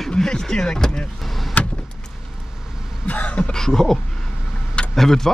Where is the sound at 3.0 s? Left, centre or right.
Left.